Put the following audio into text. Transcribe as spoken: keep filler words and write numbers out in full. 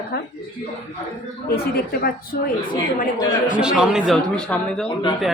AC দেখতে পাচ্ছ, AC তো মানে গরমের সময় তুমি সামনে যাও, তুমি সামনে যাও, তুমি তো।